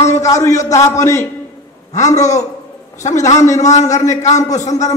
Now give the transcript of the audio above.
आन्दोलनका अरू योद्धा पनि हाम्रो संविधान निर्माण गर्ने कामको सन्दर्भमा।